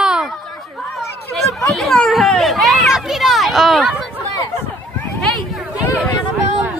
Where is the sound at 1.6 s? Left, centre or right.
Centre.